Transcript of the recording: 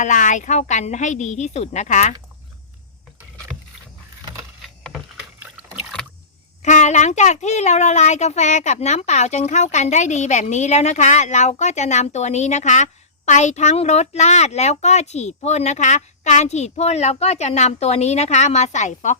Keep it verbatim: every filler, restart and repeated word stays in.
ลายเข้ากันให้ดีที่สุดนะคะ ค่ะหลังจากที่เราละลายกาแฟกับน้ำเปล่าจนเข้ากันได้ดีแบบนี้แล้วนะคะ เราก็จะนำตัวนี้นะคะ ไปทั้งรดราดแล้วก็ฉีดพ่นนะคะ การฉีดพ่นเราก็จะนำตัวนี้นะคะ มาใส่ฟอก